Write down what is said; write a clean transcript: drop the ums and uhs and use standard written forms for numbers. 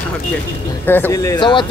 Okay. See you later. So what?